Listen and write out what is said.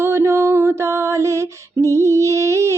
তলে নিয়ে।